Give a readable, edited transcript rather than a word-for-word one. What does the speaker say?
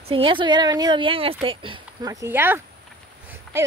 Sin eso hubiera venido bien, maquillada. Ahí.